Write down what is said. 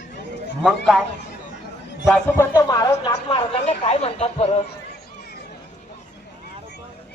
मग काय? दासोपंत महाराज नाथ महाराजांना काय म्हणतात बरं?